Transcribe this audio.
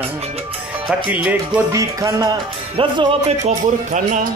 থাকিলে গদিখানা, রাজ্য হবে কবরখানা।